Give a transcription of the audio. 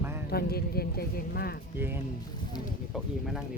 มาก ตอนเย็นเย็นจะเย็นมาก เย็นมีเก้าอี้มานั่ง